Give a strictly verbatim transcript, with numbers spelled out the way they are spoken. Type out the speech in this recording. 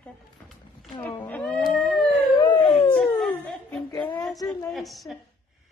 Oh, congratulations.